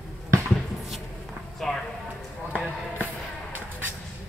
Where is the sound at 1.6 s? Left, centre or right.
Centre.